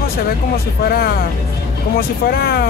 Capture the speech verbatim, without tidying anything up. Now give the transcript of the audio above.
Se ve como si fuera, como si fuera.